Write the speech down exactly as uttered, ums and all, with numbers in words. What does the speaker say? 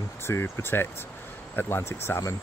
To protect Atlantic salmon.